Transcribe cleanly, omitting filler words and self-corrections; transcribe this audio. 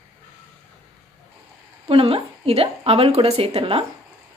இப்போ நம்ம இதை அவல் கூட சேர்த்துடலாம்.